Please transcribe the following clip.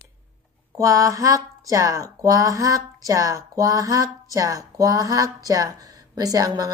과학자, 과학자, 과학자, 과학자. Mao ang mga.